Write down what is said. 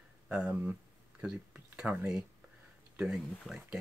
Because he's currently doing like